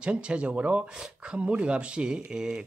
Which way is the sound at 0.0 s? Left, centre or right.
Right.